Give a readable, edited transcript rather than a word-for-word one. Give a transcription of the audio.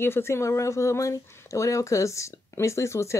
Give Fatima a run for her money or whatever, because Miss Lisa was telling.